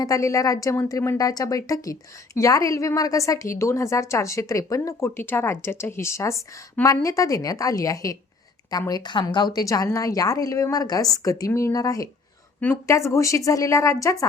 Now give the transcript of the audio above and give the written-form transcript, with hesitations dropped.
आलेल्या राज्य मंत्रिमंडळाच्या बैठकीत या रेल्वे मार्गासाठी 2453 कोटीच्या राज्याच्या हिश्श्यास मान्यता देण्यात आली आहे. त्यामुळे खामगाव ते जालना या रेल्वे मार्गास गती मिळणार आहे. नुकत्याच घोषित झालेल्या राज्याचा.